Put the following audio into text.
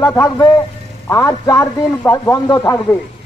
থাকবে আর 4 দিন বন্ধ থাকবে।